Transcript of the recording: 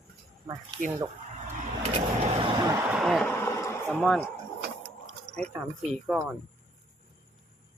มากินลูก เนี่ยแซลมอน ให้สามสีก่อน